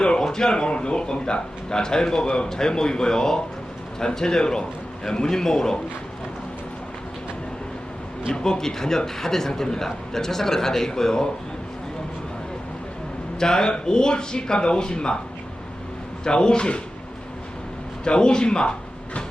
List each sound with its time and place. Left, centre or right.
0.0 s a sound: left
0.3 s a man's voice: left
8.3 s a man's voice: centre
13.4 s a man's voice: left
16.2 s speech: left
18.0 s a man's voice: left